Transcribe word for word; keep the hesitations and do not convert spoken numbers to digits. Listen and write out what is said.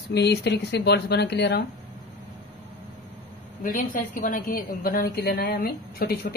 मैं इस तरीके से बॉल्स बना के ले रहा हूँ। मीडियम साइज के बना के बनाने के लेना है हमें, छोटे छोटे।